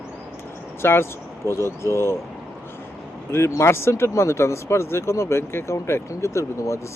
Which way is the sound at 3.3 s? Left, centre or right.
Left.